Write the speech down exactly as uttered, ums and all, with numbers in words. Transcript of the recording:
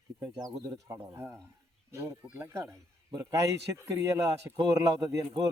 पिकाच्या अगोदरच काढावं लागतं. हा, वर फुटला काढायचं. बरं, काही शेतकरी याला असे कवर लावतात, याला कवर.